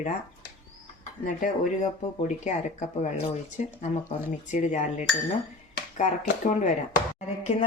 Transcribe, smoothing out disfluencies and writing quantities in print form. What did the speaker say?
ഇടാം. എന്നിട്ട് 1 കപ്പ് പൊടിക്ക് 1/2 കപ്പ് വെള്ളം ഒഴിച്ച് നമുക്കൊന്ന് മിക്സിയുടെ ജാറിലിട്ടൊന്ന് കറക്കിക്കൊണ്ട് വരാം. അരയ്ക്കുന്ന.